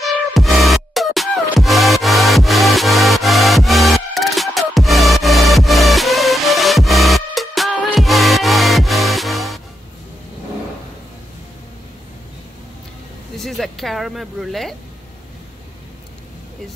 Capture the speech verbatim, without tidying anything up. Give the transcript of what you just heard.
This is a caramel brulee. It's